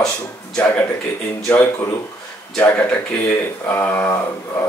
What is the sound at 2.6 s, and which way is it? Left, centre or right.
Speech, left.